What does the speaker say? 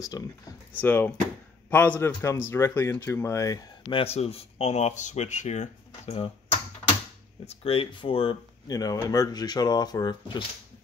System. So positive comes directly into my massive on-off switch here. So it's great for, you know, emergency shut off or just